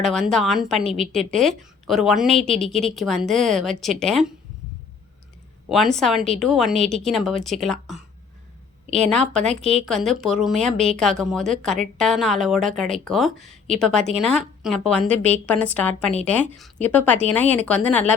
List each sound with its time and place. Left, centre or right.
0.0 s a woman's voice: centre
5.6 s a woman's voice: centre
6.7 s a woman's voice: right
7.0 s a woman's voice: centre
9.0 s a woman's voice: centre